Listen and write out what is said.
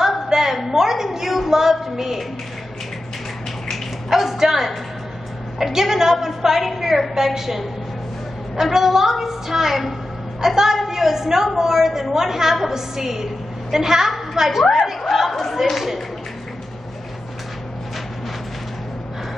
Loved them more than you loved me. I was done. I'd given up on fighting for your affection. And for the longest time, I thought of you as no more than one half of a seed, than half of my genetic composition.